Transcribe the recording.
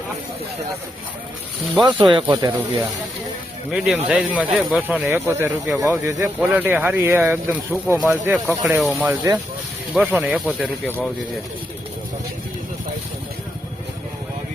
271 રૂપિયા. મીડિયમ સાઇઝમાં છે, 271 રૂપિયા ભાવ થયો છે. ક્વોલિટી સારી છે, એકદમ સૂકો માલ છે, ખખડે એવો માલ છે. 271 રૂપિયા ભાવ થયો છે.